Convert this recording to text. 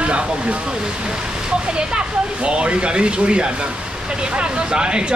来讲者。哦，家己大哥。哦，伊共你处理完啦。家己大哥。来，